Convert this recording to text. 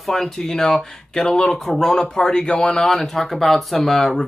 Fun to, you know, get a little Corona party going on and talk about some